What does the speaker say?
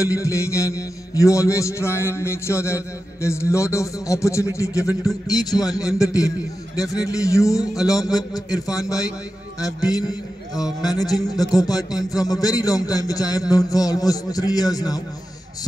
Playing, and you always try and make sure that there's a lot of opportunity given to each one in the team. Definitely you, along with Irfan Bhai, have been managing the Kopar team from a very long time, which I have known for almost 3 years now.